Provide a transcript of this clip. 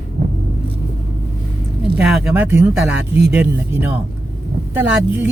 ดาก็มาถึงตลาดลีเดนนะพี่น้อง ตลาด